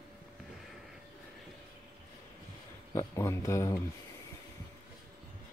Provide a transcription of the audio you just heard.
That one down.